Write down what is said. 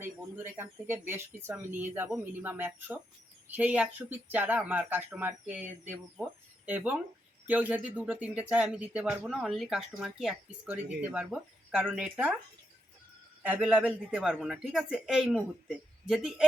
এই বন্ধুর এখান থেকে বেশ কিছু আমি নিয়ে যাব, মিনিমাম 100। সেই 100 পিস চারা আমার কাস্টমারকে দেবো এবং কেউ যদি দুটো তিনটে চায় আমি দিতে পারবো না, অনলি কাস্টমারকে এক পিস করে দিতে পারবো, কারণ এটা অ্যাভেলেবেল দিতে পারবো না, ঠিক আছে? এই মুহূর্তে যদি।